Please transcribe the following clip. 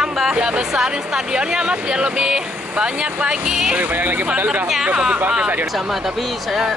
Tambah. Ya besarin stadionnya Mas, biar lebih banyak lagi. Lebih banyak lagi, padahal udah bagus banget ya stadion. Sama, tapi saya